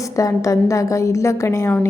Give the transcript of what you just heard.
ಅಂತಂದಾಗ, ಇಲ್ಲ ಕಣೆ, ಅವನಿಗೆ.